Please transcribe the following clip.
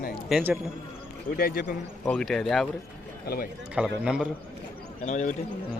ఏం చెప్పిన? 1.5 చెప్పాము. 1.5. యాభై? 40. కలపై. నెంబరు? 81.